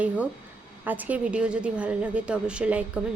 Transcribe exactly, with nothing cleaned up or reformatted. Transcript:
হোক, আজকের ভিডিও যদি ভালো লাগে তো অবশ্যই লাইক, কমেন্ট।